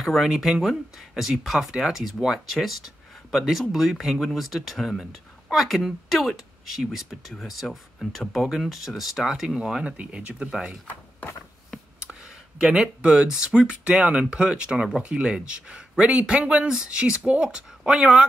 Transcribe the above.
Macaroni Penguin as he puffed out his white chest. But Little Blue Penguin was determined. "I can do it," she whispered to herself and tobogganed to the starting line at the edge of the bay. Gannet Bird swooped down and perched on a rocky ledge. "Ready, penguins," she squawked. "On your mark.